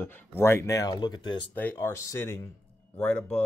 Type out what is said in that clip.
Right now, look at this. They are sitting right above.